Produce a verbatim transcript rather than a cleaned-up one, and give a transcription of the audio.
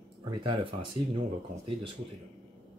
En étant à l'offensive, nous, on va compter de ce côté-là.